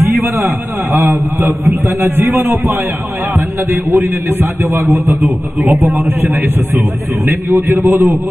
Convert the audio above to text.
ಜೀವನೋಪಾಯ ತನ್ನದೇ ಊರಿನಲ್ಲಿ ಸಾಧ್ಯವಾಗುವಂಥದ್ದು ಒಬ್ಬ ಮನುಷ್ಯನ ಯಶಸ್ಸು. ನಿಮ್ಗೆ ಗೊತ್ತಿರಬಹುದು.